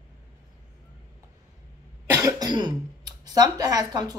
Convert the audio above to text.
Something has come to